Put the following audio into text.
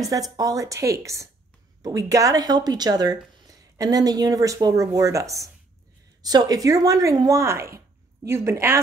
That's all it takes. But we got to help each other, and then the universe will reward us. So if you're wondering why you've been